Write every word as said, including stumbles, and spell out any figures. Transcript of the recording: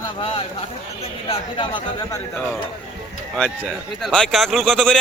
ও, আচ্ছা ভাই, কাকরুল কত করে?